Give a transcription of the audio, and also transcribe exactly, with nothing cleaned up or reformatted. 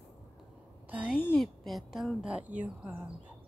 Tiny petal that you have.